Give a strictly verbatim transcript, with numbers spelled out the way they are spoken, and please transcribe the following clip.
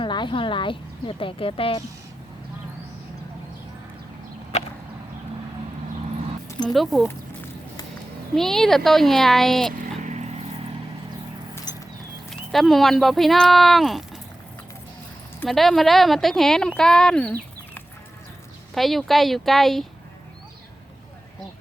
หลายฮอนหลายเหงื่อแตกเหงื่อแตน มึงดูผู้ มีแต่ตัวใหญ่ แต่มวนบ่พี่น้อง มาเด้อมาเด้อมาตึกแหน้ำกัน ใครอยู่ใกล้อยู่ไกล